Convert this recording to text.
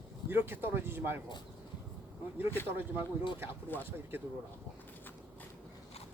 이렇게 떨어지지 말고, 이렇게 떨어지지 말고 이렇게 앞으로 와서 이렇게 들어오라고.